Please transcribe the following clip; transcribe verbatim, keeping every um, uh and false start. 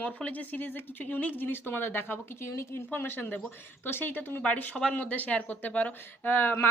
Morphology সিরিজে কিছু unique জিনিস তোমাদের দেখাবো, কিছু ইউনিক ইনফরমেশন দেবো, তো সেইটা তুমি বাড়ির সবার মধ্যে শেয়ার করতে পারো।